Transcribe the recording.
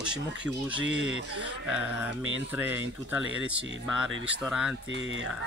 Fossimo chiusi, mentre in tutta Lerici bar, ristoranti,